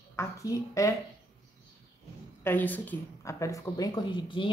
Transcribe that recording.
Aqui é isso aqui. A pele ficou bem corrigidinha.